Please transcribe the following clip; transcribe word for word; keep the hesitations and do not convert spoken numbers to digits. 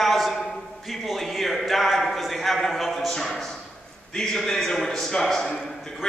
Thousand people a year die because they have no health insurance. These are things that were discussed, and the great